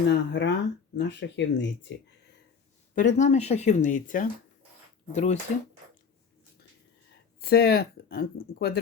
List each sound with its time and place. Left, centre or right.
0.1 s speech: left
2.9 s speech: left
7.4 s speech: left